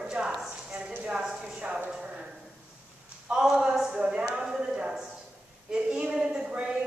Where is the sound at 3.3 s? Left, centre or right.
Right.